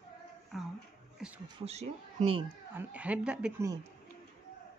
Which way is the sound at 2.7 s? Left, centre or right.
Centre.